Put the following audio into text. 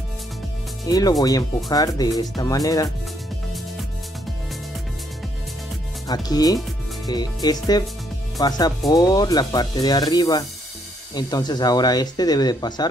Y lo voy a empujar de esta manera. Aquí este pasa por la parte de arriba. Entonces ahora este debe de pasar.